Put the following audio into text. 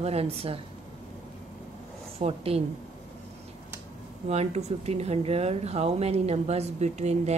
Our answer 14. 1 to 1500. How many numbers between them?